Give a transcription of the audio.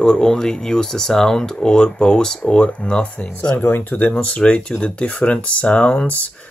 or only use the sound, or both or nothing. So I'm going to demonstrate you the different sounds.